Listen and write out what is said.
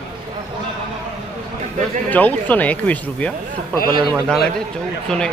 1421 રૂપિયા. સુપર કલરમાં ધાણા છે, 1400.